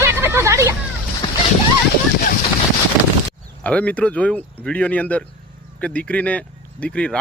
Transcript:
હવે મિત્રો, જોયું વિડીયોની અંદર કે દીકરીને દીકરી.